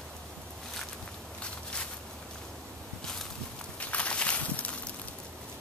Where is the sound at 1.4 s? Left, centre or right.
Centre.